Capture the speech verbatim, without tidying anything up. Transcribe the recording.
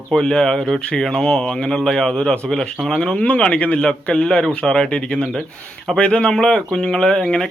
കുഴപ്പമില്ല, ഒരു ക്ഷീണമോ അങ്ങനെയുള്ള യാതൊരു അസുഖ ലക്ഷണങ്ങളോ അങ്ങനെ ഒന്നും കാണിക്കുന്നില്ല. ഒക്കെ എല്ലാവരും ഉഷാറായിട്ട് ഇരിക്കുന്നുണ്ട്. അപ്പോൾ ഇത് നമ്മൾ കുഞ്ഞുങ്ങളെ എങ്ങനെ